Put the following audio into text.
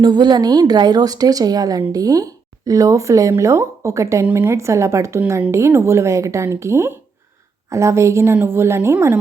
నువ్వులని dry రోస్టే చేయాలండి. లో ఫ్లేమ్లో ఒక 10 మినిట్స్ అలా పడుతుందండి నువ్వులు వేగటానికి. అలా వేగిన నువ్వులని మనం